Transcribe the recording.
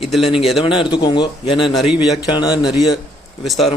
இதில் நீங்கள் எதை வேணால் எடுத்துக்கோங்க. ஏன்னா நிறைய வியாக்கியானம் நிறைய விஸ்தாரம்.